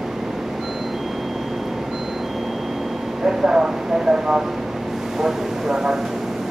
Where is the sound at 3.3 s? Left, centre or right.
Centre.